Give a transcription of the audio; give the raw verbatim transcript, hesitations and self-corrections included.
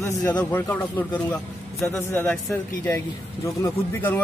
ज़्यादा से ज़्यादा वर्कआउट अपलोड करूँगा, ज़्यादा से ज़्यादा एक्सरसाइज की जाएगी, जो कि मैं खुद भी करूँगा।